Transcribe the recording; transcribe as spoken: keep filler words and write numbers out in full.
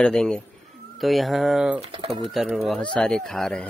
कर देंगे। तो यहाँ कबूतर बहुत सारे खा रहे हैं।